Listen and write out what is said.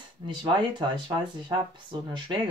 nicht weiter. Ich weiß, ich habe so eine Schwägerin.